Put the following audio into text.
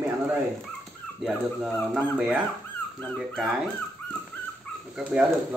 Mẹ nó đây đẻ được 5 bé, 5 bé cái. Các bé được.